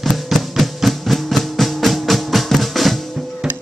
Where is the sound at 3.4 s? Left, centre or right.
Centre.